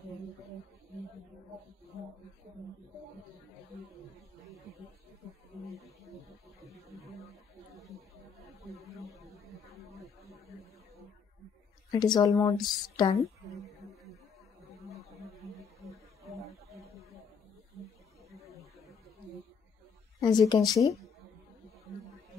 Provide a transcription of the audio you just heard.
It is almost done. As you can see.